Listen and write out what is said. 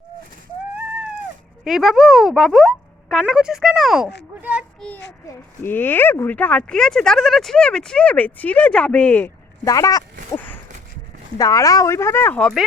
এই বাবু, বাবু কান্না করছিস কেন? এ ঘুড়িটা আটকে গেছে, দাঁড়া দাঁড়া, ছিঁড়ে যাবে, ছিঁড়ে যাবে, ছিঁড়ে যাবে, দাঁড়া, উফ দাঁড়া, ওইভাবে হবে।